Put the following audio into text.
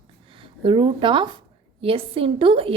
Root of S into.